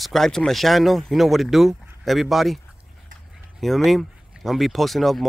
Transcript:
Subscribe to my channel. You know what to do, everybody. You know what I mean? I'm gonna be posting up